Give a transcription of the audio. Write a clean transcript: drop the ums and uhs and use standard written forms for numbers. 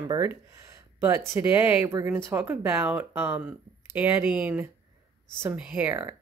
But today we're going to talk about adding some hair.